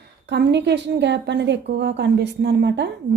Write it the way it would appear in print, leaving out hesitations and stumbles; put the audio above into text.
Communication gap అనేది ఎక్కువగా కనిపిస్తుంది అనమాట.